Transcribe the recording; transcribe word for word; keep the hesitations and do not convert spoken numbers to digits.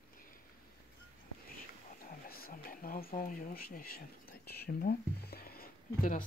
Przykładamy sobie nową już, niech się tutaj trzyma. I teraz